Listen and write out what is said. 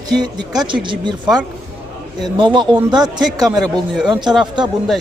Ki dikkat çekici bir fark, Nova 10'da tek kamera bulunuyor. Ön tarafta, bunda.